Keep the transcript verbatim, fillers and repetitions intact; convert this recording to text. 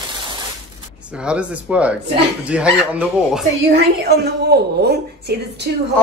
So how does this work? Do you, do you hang it on the wall? So you hang it on the wall. See, there's two holes.